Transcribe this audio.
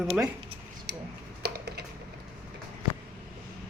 Bole. So,